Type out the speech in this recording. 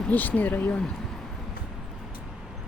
Північний район.